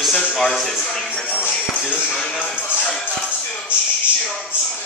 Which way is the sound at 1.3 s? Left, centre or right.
Left.